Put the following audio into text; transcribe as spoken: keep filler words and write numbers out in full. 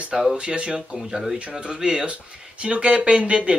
Estado de oxidación, como ya lo he dicho en otros videos, sino que depende del